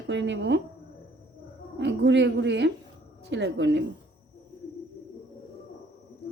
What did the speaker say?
করে নেব, ঘুরিয়ে ঘুরিয়ে সেলাই করে নেব।